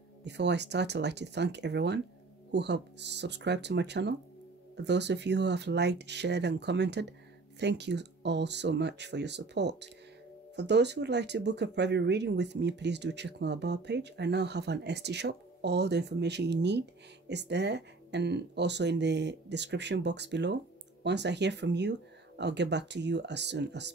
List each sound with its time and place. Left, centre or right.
0.2 s speech: right